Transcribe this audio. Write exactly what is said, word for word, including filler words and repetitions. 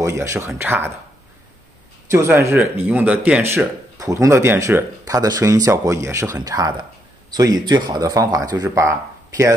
也是很差的。就算是你用的电视，普通的电视，它的声音效果也是很差的。所以最好的方法就是把 P S。